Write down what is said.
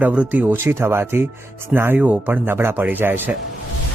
પ્રવૃત્તિ ઓછી થવાથી સ્નાયુઓ પણ નબળા પડી જાય છે.